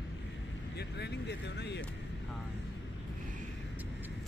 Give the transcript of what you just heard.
ये ट्रेनिंग देते हो ना ये? हाँ।